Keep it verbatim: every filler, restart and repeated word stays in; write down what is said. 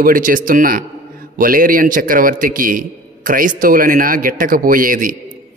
ఏలుబడి చేస్తున్న వలేరియన్ చక్రవర్తికి క్రైస్తవులనినా గిట్టకపోయేది.